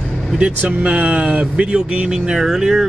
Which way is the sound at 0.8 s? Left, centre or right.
Right.